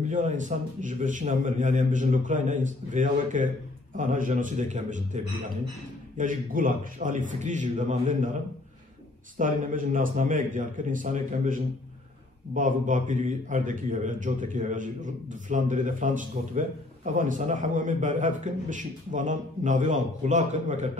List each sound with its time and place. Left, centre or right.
0.0 s a man's voice: right
9.4 s a man's voice: right